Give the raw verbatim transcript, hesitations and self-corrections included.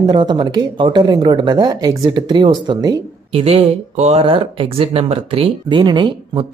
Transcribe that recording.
తర్వాత మనకి outer ring road మీద ఎగ్జిట్ త్రీ వస్తుంది. ఇదే ORR exit number three. దీనిని.